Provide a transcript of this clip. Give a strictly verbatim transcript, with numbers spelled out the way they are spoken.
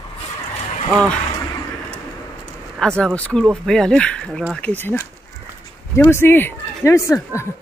आज अब school of भइहाल्यो र केही छैन। जमसी जमसी।